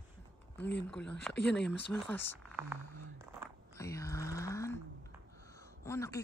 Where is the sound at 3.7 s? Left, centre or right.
Centre.